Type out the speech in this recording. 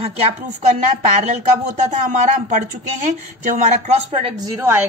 क्या प्रूफ करना है, पैरेलल कब होता था हमारा, हम पढ़ चुके हैं, जब हमारा cross product zero आएगा।